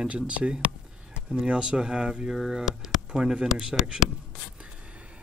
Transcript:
Tangency, and then you also have your point of intersection.